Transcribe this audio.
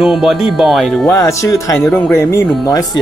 Nobody Boy หรือว่าชื่อไทยในเรื่องเรมี่หนุ่มน้อยเสีย